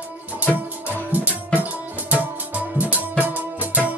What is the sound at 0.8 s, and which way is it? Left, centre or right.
Music, right.